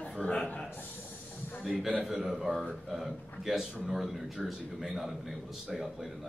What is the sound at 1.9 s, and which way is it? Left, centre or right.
A man's voice, centre.